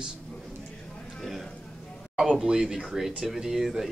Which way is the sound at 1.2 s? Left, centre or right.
Centre.